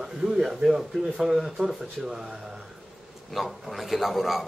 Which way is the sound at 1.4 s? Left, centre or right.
Centre.